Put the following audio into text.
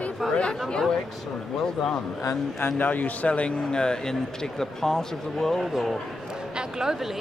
Great. Yeah. Oh, excellent. Well done. And are you selling in particular part of the world or? Globally.